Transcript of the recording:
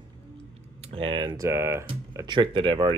And a trick that I've already